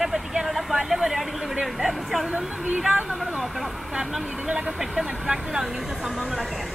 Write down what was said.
പറ്റിക്കാനുള്ള പല പരിപാടികളും ഇവിടെയുണ്ട്. പക്ഷെ അതിലൊന്നും വീഴാതെ നമ്മൾ നോക്കണം. കാരണം ഇതുങ്ങളൊക്കെ പെട്ടെന്ന് അട്രാക്റ്റഡ് ആവും ഇങ്ങനത്തെ സംഭവങ്ങളൊക്കെ.